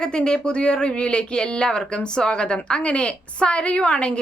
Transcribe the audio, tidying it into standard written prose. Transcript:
ത്തിന്റെ പുതിയൊരു റിവ്യൂയിലേക്ക് എല്ലാവർക്കും സ്വാഗതം. അങ്ങനെ സരയു ആണെങ്കിൽ